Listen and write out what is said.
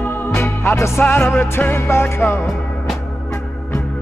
I decided to return back home.